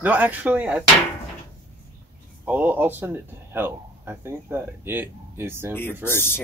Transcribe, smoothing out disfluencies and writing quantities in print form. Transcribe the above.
No, actually, I think I'll send it to hell. I think that it is Sam Preferred.